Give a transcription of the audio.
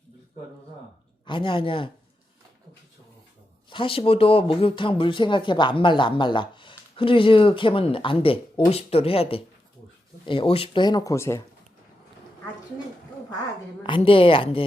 밀가루랑 아니야, 아니야. 커피 저거. 45도 목욕탕 물 생각해봐. 안 말라, 안 말라. 흐르륵 하면 안 돼. 50도로 해야 돼. 50도? 예, 50도 해놓고 오세요. 아침에 또 봐, 그러면. 안 돼, 안 돼.